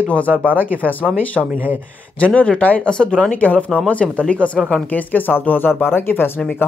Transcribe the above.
2012 के फैसला में शामिल है। जनरल रिटायर्ड असद दुरानी के हलफनामा से मुतल्लिक असगर खान केस के साल 2012 के फैसले में कहा।